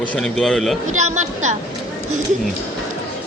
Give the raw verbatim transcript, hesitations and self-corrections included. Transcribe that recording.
অবশ্যই অনেক দোয়া রইল। এটা আমারটা। হুম।